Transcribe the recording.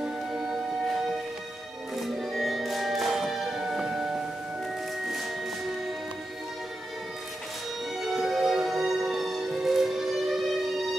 (no speech)